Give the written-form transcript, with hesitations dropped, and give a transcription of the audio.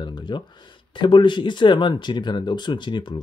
거죠. 태블릿이 있어야만 진입하는데 없으면 진입 불가.